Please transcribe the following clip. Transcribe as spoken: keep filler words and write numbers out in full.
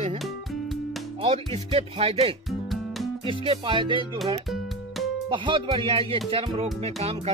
हैं और इसके फायदे इसके फायदे जो है बहुत बढ़िया है। ये चर्म रोग में काम कर।